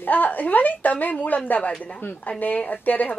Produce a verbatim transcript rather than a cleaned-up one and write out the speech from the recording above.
હિમાલી, તમે મૂળ અમદાવાદના અને અત્યારે હવે.